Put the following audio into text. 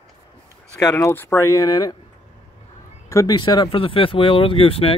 It's got an old spray in it. Could be set up for the fifth wheel or the gooseneck.